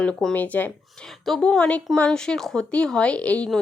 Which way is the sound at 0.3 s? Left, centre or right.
Left.